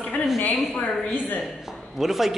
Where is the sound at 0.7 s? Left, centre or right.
Left.